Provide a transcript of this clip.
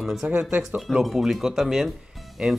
Mensaje de texto, lo publicó también en